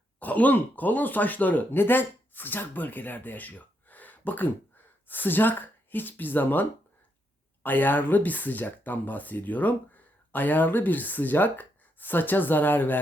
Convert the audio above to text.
Kalın, kalın saçları. Neden? Sıcak bölgelerde yaşıyor. Bakın, sıcak hiçbir zaman, ayarlı bir sıcaktan bahsediyorum. Ayarlı bir sıcak saça zarar vermez.